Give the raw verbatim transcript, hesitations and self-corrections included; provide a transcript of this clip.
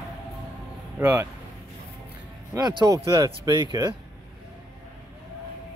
Right, I'm going to talk to that speaker.